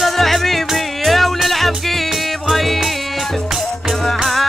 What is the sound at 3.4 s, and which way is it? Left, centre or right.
Music, centre.